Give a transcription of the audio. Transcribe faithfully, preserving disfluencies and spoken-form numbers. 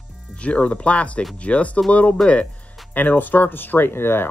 or the plastic just a little bit, and it'll start to straighten it out.